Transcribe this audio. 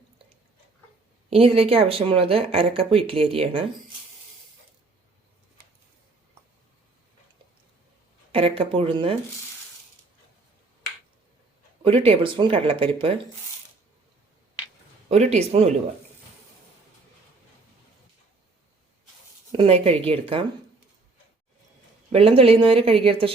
ഇനി ഇതിലേക്ക് ആവശ്യമുള്ളത് അരക്കപ്പ് ഇഡ്ഡലി അരിയാണ്. അരക്കപ്പ് ഉഴുന്ന്, 1 ടേബിൾ സ്പൂൺ കടലപ്പരിപ്പ്, 1 ടീസ്പൂൺ ഉലുവ. നന്നായി കഴുകിയെടുക്കാം. വെള്ളം തെളിയുന്നവരെ കഴുകിയെടുത്ത.